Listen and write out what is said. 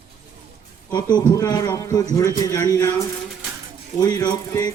কত ফোঁটা রক্ত ঝরেছে জানি না, ওই রক্তে।